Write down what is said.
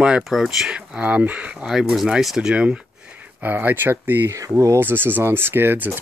My approach, I was nice to Jim. I checked the rules. This is on skids. It's